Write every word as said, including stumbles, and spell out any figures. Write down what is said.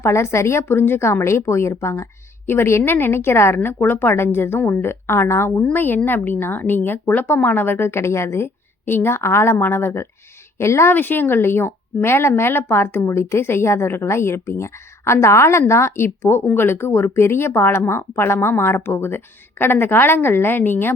பலர் சரியாக புரிஞ்சுக்காமலே போயிருப்பாங்க. இவர் என்ன நினைக்கிறாருன்னு குழப்பம் அடைஞ்சதும் உண்டு. ஆனால் உண்மை என்ன அப்படின்னா, நீங்கள் குழப்பமானவர்கள் கிடையாது, நீங்கள் ஆழமானவர்கள். எல்லா விஷயங்கள்லையும் மேலே மேலே பார்த்து முடித்து செய்யாதவர்களாக இருப்பீங்க. அந்த ஆழம்தான் இப்போது உங்களுக்கு ஒரு பெரிய பாலமாக பலமாக மாறப்போகுது. கடந்த காலங்களில் நீங்கள்.